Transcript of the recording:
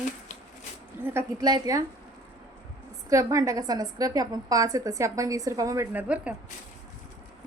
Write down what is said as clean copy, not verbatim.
का कितला आहेत या स्क्रब, भांडा घासाना स्क्रब, हे आपण पाच येतच, हे आपण 20 रुपयामध्ये भेटणार बरं का.